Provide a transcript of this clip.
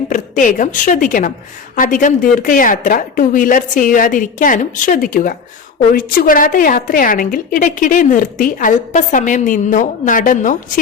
പ്രത്യേകം ശ്രദ്ധിക്കണം. അധികം ദീർഘയാത്ര ടൂ വീലർ ചെയ്യാതിരിക്കാനും ശ്രദ്ധിക്കുക. ഒഴിച്ചുകൂടാത്ത യാത്രയാണെങ്കിൽ ഇടയ്ക്കിടെ നിർത്തി അല്പസമയം നിന്നോ നടന്നോ.